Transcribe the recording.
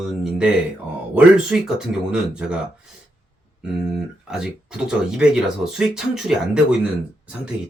부분인데 월 수익 같은 경우는 제가 아직 구독자가 200이라서 수익 창출이 안 되고 있는 상태이기.